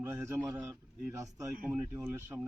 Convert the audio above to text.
আমরা হেজামারার এই রাস্তায় কমিউনিটি হলের সামনে।